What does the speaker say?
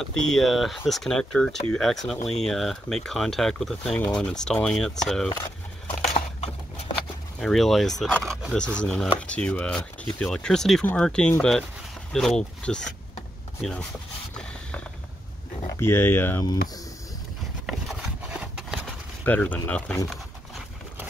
The this connector to accidentally make contact with the thing while I'm installing it, so I realize that this isn't enough to keep the electricity from arcing, but it'll just be a better than nothing.